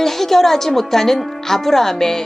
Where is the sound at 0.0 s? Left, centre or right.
Centre.